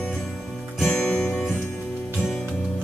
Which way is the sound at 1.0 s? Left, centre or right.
Left.